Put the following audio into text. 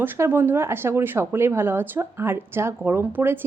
নমস্কার বন্ধুরা, আশা করি সকলেই ভালো আছো। আর যা গরম পড়েছে।